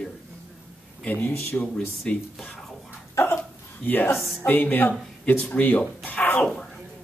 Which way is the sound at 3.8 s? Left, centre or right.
Left.